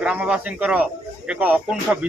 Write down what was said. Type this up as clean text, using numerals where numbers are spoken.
ଗ୍ରାମବାସୀଙ୍କର ଏକ ଅକୁଣ୍ଠ।